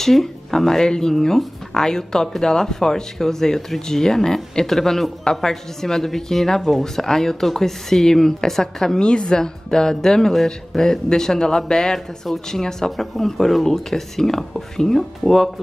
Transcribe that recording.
Amarelinho. Aí o top da Laforte, que eu usei outro dia, né? Eu tô levando a parte de cima do biquíni na bolsa. Aí eu tô com essa camisa da Daimler, né? Deixando ela aberta, soltinha, só pra compor o look, assim, ó, fofinho. O óculos.